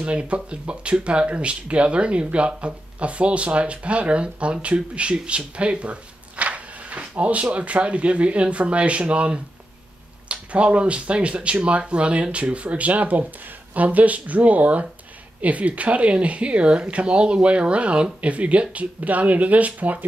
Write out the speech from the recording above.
And then you put the two patterns together and you've got a full-size pattern on two sheets of paper. Also, I've tried to give you information on problems, things that you might run into. For example, on this drawer, if you cut in here and come all the way around, if you get down into this point, you